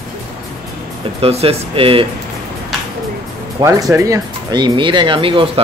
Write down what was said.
Entonces, ¿cuál sería? Y miren, amigos,